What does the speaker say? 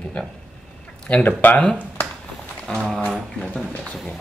Gitu. Yang depan kelihatan nggak sih?